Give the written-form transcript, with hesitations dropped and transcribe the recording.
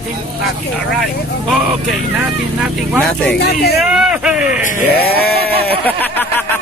Nothing, all right. Okay, nothing, nothing. One, Nothing. Two, three, yeah! Yeah!